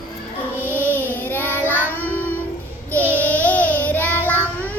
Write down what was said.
Keralam Keralam.